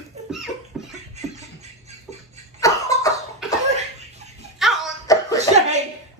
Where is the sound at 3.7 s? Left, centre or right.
Right.